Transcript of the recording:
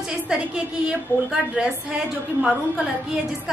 इस तरीके की ये पोल्का ड्रेस है जो कि मरून कलर की है, जिसका